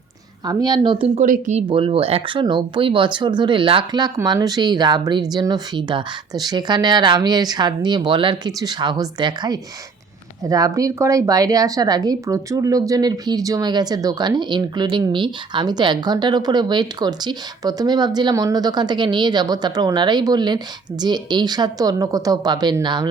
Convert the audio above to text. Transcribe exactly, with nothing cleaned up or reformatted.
আমি আর নতুন করে কি বলবো, একশো নব্বই বছর ধরে লাখ লাখ মানুষ এই রাবড়ির জন্য ফিদা। তো সেখানে আর আমি এর স্বাদ নিয়ে বলার কিছু সাহস দেখাই? রাবড়ির কড়াই বাইরে আসার আগেই প্রচুর লোকজনের ভিড় জমে গেছে দোকানে, ইনক্লুডিং মি। আমি তো এক ঘন্টার ওপরে ওয়েট করছি। প্রথমে ভাবছিলাম অন্য দোকান থেকে নিয়ে যাব, তারপর ওনারাই বললেন যে এই স্বাদ তো অন্য কোথাও পাবেন না।